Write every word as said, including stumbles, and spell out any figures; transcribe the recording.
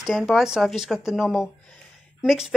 Standby, so I've just got the normal mixed.